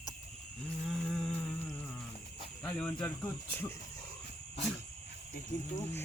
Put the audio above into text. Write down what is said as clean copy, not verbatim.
কালী মন্ত্র কুচ্ছু। কিন্তু।